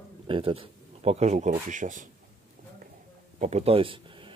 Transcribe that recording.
Этот, покажу, короче, сейчас. Попытаюсь.